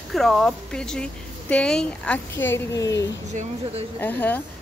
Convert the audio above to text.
Cropped, tem aquele G1, G2, G3. Uhum.